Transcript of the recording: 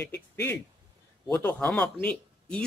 Field, वो तो हम अपनी।